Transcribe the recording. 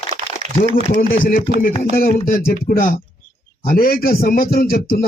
Jogu foundation ఎప్పుడు మీకు అండగా ఉంటుందని చెప్పి కూడా అనేక సంవత్సరం చెప్తున్నా.